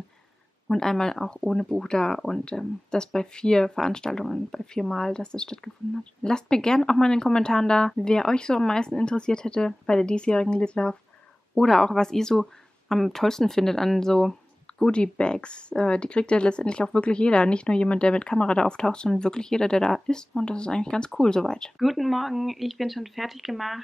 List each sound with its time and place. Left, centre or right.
0.7 s speech: centre
11.5 s speech: centre
14.9 s speech: left
21.7 s speech: centre